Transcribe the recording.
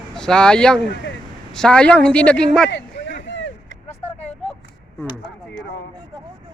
Sayang. Sayang, hindi naging mat. 0.